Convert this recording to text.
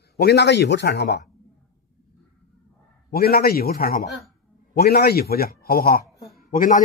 我给你拿个衣服穿上吧。我给你拿个衣服穿上吧。我给你拿个衣服去，好不好？我给你拿。